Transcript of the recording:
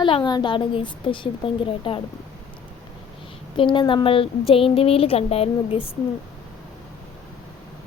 അങ്ങാണ്ടാണ് guys, പക്ഷേ ഇത് ഭയങ്കരമായിട്ട് ആടുന്നു. പിന്നെ നമ്മൾ ജെയിന്റ് വീൽ കണ്ടായിരുന്നു ഗൈസ്.